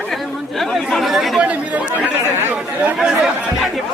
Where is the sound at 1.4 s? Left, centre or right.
Right.